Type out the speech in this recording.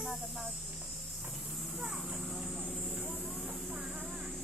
妈的帽子。